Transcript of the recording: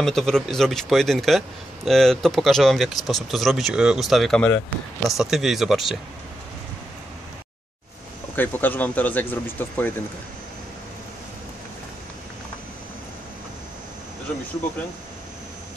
To zrobić w pojedynkę, to pokażę Wam, w jaki sposób to zrobić. Ustawię kamerę na statywie i zobaczcie. Ok, pokażę Wam teraz, jak zrobić to w pojedynkę. Bierzemy śrubokręt.